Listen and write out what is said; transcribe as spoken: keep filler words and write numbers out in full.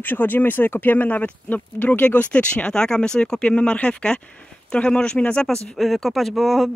Przychodzimy i sobie kopiemy nawet no, drugiego stycznia, tak? A my sobie kopiemy marchewkę. Trochę możesz mi na zapas wykopać, bo